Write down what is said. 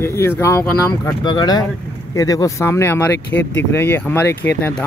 इस गांव का नाम खटबगड़ है। ये देखो सामने हमारे खेत दिख रहे हैं, ये हमारे खेत हैं।